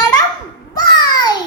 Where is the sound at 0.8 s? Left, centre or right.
Centre.